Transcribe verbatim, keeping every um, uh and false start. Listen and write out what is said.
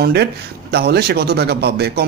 তাহলে সে কত টাকা পাবে?